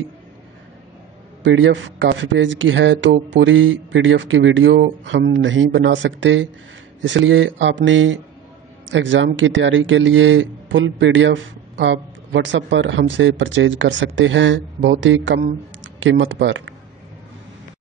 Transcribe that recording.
PDF काफ़ी page की है तो पूरी पीडीएफ की वीडियो हम नहीं बना सकते, इसलिए आपने एग्ज़ाम की तैयारी के लिए फुल पीडीएफ आप व्हाट्सएप पर हमसे परचेज कर सकते हैं बहुत ही कम कीमत पर।